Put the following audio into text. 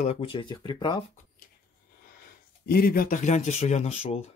Целая куча этих приправ. И, ребята, гляньте, что я нашел.